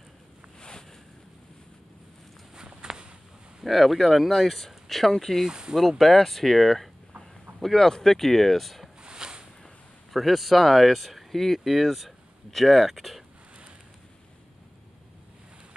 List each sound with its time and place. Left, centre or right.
0.6 s boat: centre
2.5 s walk: centre
3.6 s speech: centre
5.5 s speech: centre
5.8 s speech: centre
9.0 s a sound: right
10.1 s speech: centre